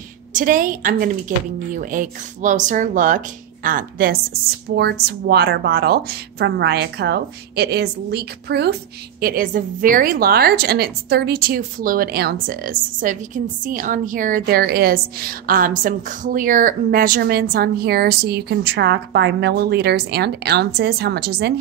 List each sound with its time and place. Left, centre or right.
0.3 s a woman's voice: right